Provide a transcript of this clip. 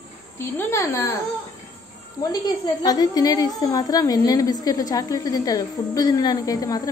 తిను నాన్న, మొండికేస్తే ఎట్లా? అదే తినేటి ఇస్తే మాత్రం ఎన్నెన్ని బిస్కెట్లు చాక్లెట్లు తింటారు. ఫుడ్ తినడానికి అయితే మాత్రం.